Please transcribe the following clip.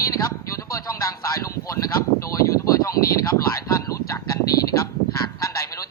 นี้นะครับยูทูบเบอร์ช่องดังสายลุงพลนะครับโดยยูทูบเบอร์ช่องนี้นะครับหลายท่านรู้จักกันดีนะครับหากท่านใดไม่รู้